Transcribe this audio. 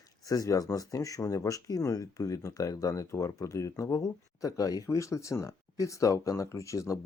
Це зв'язано з тим, що вони важкі, ну, відповідно, так як даний товар продають на вагу, така їх вийшла ціна. Підставка на ключі з.